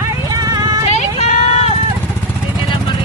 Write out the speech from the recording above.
Jacob! Hindi nila.